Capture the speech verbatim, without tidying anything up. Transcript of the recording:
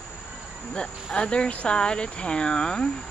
The other side of town.